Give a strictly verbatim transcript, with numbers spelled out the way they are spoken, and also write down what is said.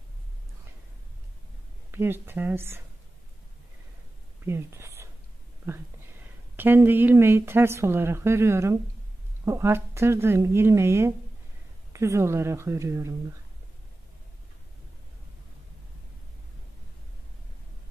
Bir ters, bir düz. Bakın, kendi ilmeği ters olarak örüyorum. O arttırdığım ilmeği düz olarak örüyorum. Bakın.